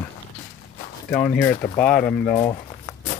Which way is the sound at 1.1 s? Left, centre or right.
Centre.